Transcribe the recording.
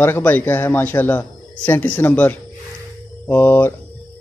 भाई का है माशाल्लाह 37 नंबर और।